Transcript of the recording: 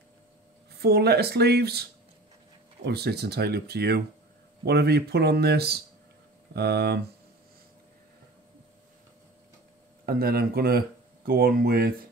4 lettuce leaves. Obviously it's entirely up to you, whatever you put on this. And then I'm going to go on with